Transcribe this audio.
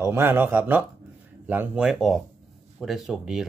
ามาเนาะครับเนาะ หลังหวยออก ผู้ใดโชคดี